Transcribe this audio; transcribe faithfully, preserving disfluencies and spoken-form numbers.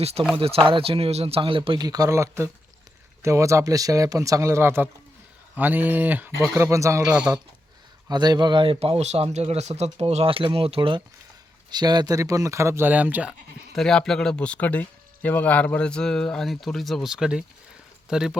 मध्ये चाऱ्याचे नियोजन चांगल्यापैकी करावं लागतं, तेव्हाच आपल्या शेळ्या पण चांगल्या राहतात आणि बकरं पण चांगलं राहतात. आता हे बघा, हे पाऊस आमच्याकडे सतत पाऊस असल्यामुळं थोडं शेळ्या तरी पण खराब झाल्या आमच्या. तरी आपल्याकडं भुसकट आहे. हे बघा, हरभऱ्याचं आणि तुरीचं भुसकट आहे तरी पण.